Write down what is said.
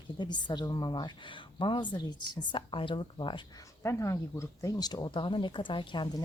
Bir sarılma var. Bazıları içinse ayrılık var. Ben hangi gruptayım? İşte odağına ne kadar kendine